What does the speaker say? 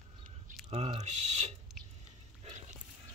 아씨.